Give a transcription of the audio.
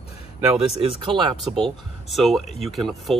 Now this is collapsible, so you can fold